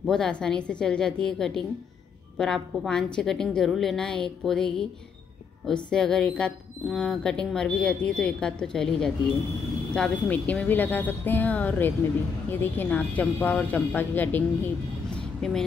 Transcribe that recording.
बहुत आसानी से चल जाती है कटिंग, पर आपको 5-6 कटिंग ज़रूर लेना है एक पौधे की। उससे अगर एक आध कटिंग मर भी जाती है तो एक आध तो चल ही जाती है। तो आप इसे मिट्टी में भी लगा सकते हैं और रेत में भी। ये देखिए नाग चंपा और चंपा की कटिंग ही भी मैंने।